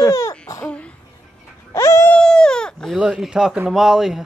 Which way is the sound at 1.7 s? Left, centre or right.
Left.